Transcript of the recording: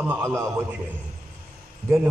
على وجهه. قال.